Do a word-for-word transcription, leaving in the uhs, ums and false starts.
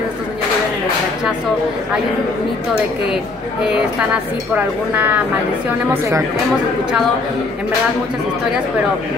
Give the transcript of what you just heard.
Estos niños viven en el rechazo, hay un mito de que eh, están así por alguna maldición. Hemos, hemos escuchado en verdad muchas historias, pero